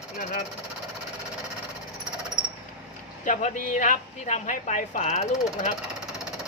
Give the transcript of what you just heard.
นะครับ จะพอดีนะครับที่ทำให้ปลายฝาลูกนะครับ